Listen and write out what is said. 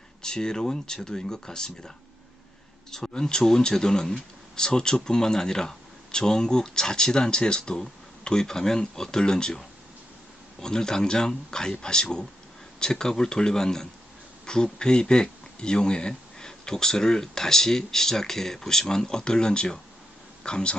지혜로운 제도인 것 같습니다. 이런 좋은 제도는 서초뿐만 아니라 전국 자치단체에서도 도입하면 어떨런지요. 오늘 당장 가입하시고 책값을 돌려받는 북페이백 이용해 독서를 다시 시작해 보시면 어떨런지요. 감사합니다.